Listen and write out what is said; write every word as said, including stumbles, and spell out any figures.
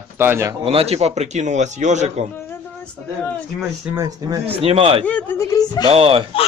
Таня, вона типа прикинулась йожиком. Снимай, снимай, снимай. Снимай. Ні, ти не кричи. Давай.